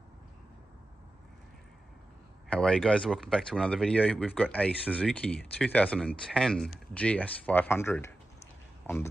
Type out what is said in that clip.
How are you guys? Welcome back to another video. We've got a Suzuki 2010 GS500 on the